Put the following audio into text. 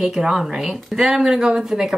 Take it on, right? Then I'm gonna go with the Makeup